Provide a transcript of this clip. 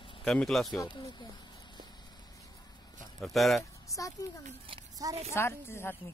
Chemo class के हो? और तेरा? सातवीं का। सारे सातवीं।